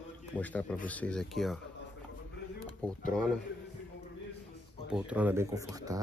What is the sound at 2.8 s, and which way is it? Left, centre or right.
Speech, centre.